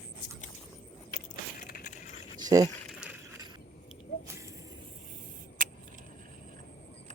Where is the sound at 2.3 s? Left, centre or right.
Centre.